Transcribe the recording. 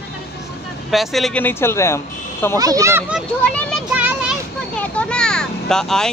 पैसे लेके नहीं चल रहे हैं हम, समोसा के लिए नहीं चले। झोले में दाल है, इसको दे दो ना। आएंगे।